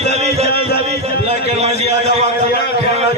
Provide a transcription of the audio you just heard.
اجازت، لیکن میں زیادہ وقت نہ کھانا۔